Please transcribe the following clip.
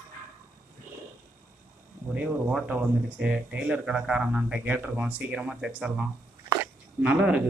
ஒரே ஒரு ஓட்டை வந்துடுச்சு. டெய்லர் கடைக்காரன்ட்ட கேட்டிருக்கோம், சீக்கிரமாக தைச்சிடலாம். நல்லா இருக்குது.